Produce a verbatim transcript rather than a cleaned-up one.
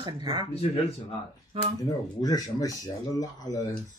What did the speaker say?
很长。那确实是挺辣的。啊。你那五是什么咸了辣了？